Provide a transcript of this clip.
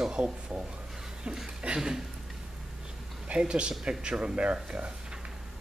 Hopeful. Paint us a picture of America.